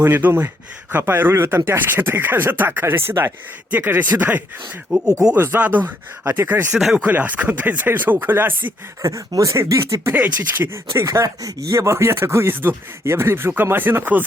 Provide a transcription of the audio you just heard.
Не думай, хапає руль там тяжке, ти каже, так, каже, сідай. Ти каже, сідай ззаду, а ти каже, сідай у коляску. Та й зайшов у колясці, мусить бігти печечки. Ти каже, єбав я таку їзду. Я б ліпше в КамАЗі на козу.